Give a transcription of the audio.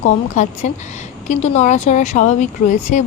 কম খাচ্ছেন, কিন্তু নড়াচড়া স্বাভাবিক রয়েছে।